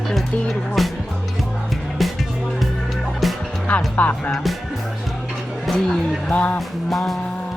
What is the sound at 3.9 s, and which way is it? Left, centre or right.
Music, left.